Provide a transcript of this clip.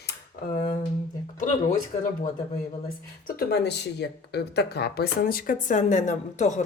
Як пророцька робота виявилась. Тут у мене ще є така писаночка, це не на того.